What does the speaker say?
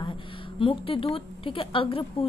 है। मुक्तिदूत, ठीक है, अग्र।